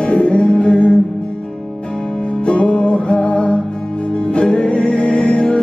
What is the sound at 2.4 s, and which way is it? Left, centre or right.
Music, left.